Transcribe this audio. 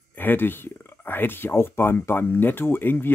Hätte ich auch beim Netto irgendwie.